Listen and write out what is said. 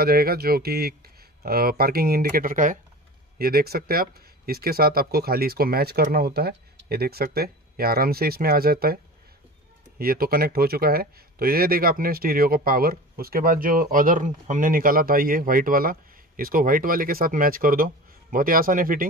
जाएगा जो कि पार्किंग इंडिकेटर का है। ये देख सकते हैं आप, इसके साथ आपको खाली इसको मैच करना होता है। ये देख सकते हैं, ये आराम से इसमें आ जाता है। ये तो कनेक्ट हो चुका है। तो ये देगा अपने स्टीरियो को पावर। उसके बाद जो अदर हमने निकाला था ये वाइट वाला, इसको वाइट वाले के साथ मैच कर दो। बहुत ही आसान है फिटिंग।